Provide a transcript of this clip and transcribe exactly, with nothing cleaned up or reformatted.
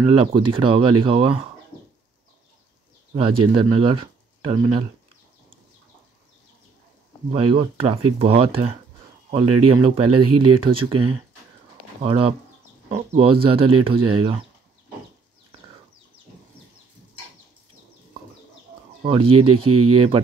आपको दिख रहा होगा लिखा हुआ राजेंद्र नगर टर्मिनल। भाई वो ट्रैफिक बहुत है, ऑलरेडी हम लोग पहले ही लेट हो चुके हैं और अब बहुत ज़्यादा लेट हो जाएगा। और ये देखिए ये।